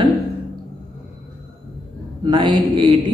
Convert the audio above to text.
980.